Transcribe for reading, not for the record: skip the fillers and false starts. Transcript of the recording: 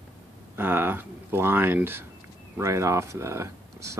Blind right off the